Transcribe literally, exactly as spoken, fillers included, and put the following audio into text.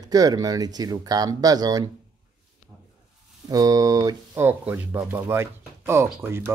Körmölni, Cilukám, bizony. Úgy, okos baba vagy, okos baba.